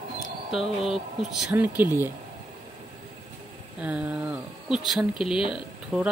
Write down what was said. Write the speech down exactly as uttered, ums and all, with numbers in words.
तो कुछ क्षण के लिए आ, कुछ क्षण के लिए थोड़ा।